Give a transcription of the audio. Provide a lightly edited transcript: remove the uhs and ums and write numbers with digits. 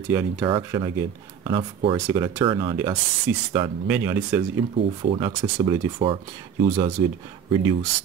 And interaction again, and of course you're going to turn on the assistant menu, and it says improve phone accessibility for users with reduced.